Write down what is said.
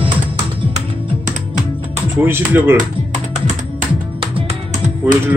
좋은 실력을 보여주려고.